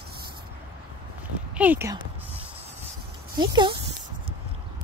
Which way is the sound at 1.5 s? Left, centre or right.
Centre.